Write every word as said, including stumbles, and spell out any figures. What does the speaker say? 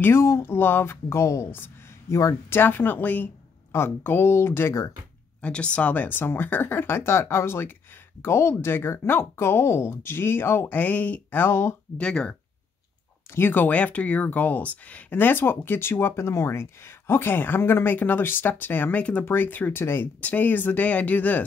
You love goals. You are definitely a goal digger. I just saw that somewhere and I thought, I was like, gold digger? No, goal. G O A L digger. You go after your goals. And that's what gets you up in the morning. Okay, I'm gonna make another step today. I'm making the breakthrough today. Today is the day I do this.